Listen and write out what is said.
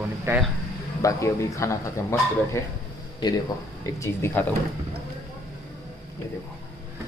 निपटाया। बाकी अभी खाना खा के मस्त बैठे। ये देखो एक चीज़ दिखाता हूँ, ये देखो।